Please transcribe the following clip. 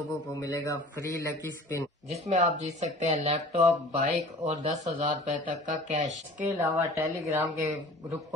लोगों को मिलेगा free lucky spin, जिसमें आप जीत सकते हैं लैपटॉप, बाइक और 10,000 रुपए तक का कैश। इसके अलावा टेलीग्राम के ग्रुप को।